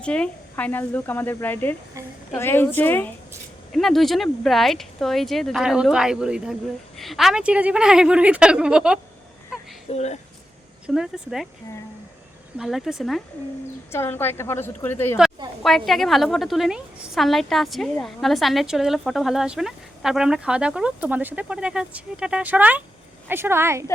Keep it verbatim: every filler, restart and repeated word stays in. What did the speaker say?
যে final look আমাদের ব্রাইডের। তো এই যে না দুজনে ব্রাইড, তো এই যে দুজনে লুক। আইবুড়োই থাকবে। আমি চিরজীবন আইবুড়োই থাকবো। সুন্দর লাগতেছে দেখ, ভালো লাগতেছে না? চলুন কয়েকটা ফটোশুট করে তো। কয়েকটা আগে ভালো ফটো তুলে নিই, সানলাইটটা আছে, নাহলে সানলাইট চলে গেলে ফটো ভালো আসবে না। তারপর আমরা খাওয়া দাওয়া করবো, তোমাদের সাথে পরে দেখা হচ্ছে। টাটা। সরাই, এই সরাই।